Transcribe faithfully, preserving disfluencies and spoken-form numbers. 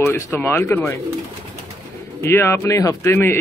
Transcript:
इस्तेमाल करवाएं। ये आपने हफ्ते में।